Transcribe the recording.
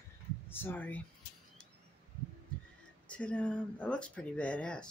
Sorry. Ta-da. That looks pretty badass.